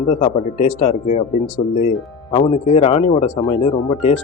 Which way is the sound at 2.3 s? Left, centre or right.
Left.